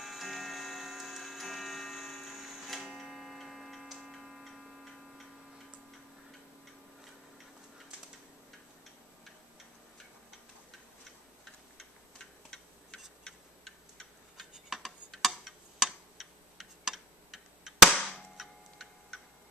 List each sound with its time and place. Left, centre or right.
0.0 s tick-tock: centre
11.8 s tick-tock: centre
14.3 s tick: centre
17.9 s cap gun: centre